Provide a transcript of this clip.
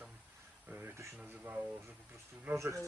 Tam, jak to się nazywało, że po prostu, no, że chce.